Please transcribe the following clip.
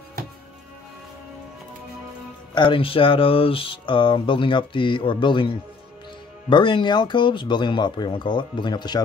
Adding shadows, building up the, or building, burying the alcoves, building them up, what do you want to call it, building up the shadows.